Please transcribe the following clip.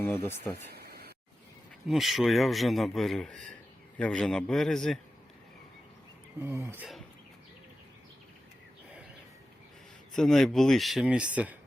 Достати. Ну що, я вже на березі. Я вже на березі. От. Це найближче місце.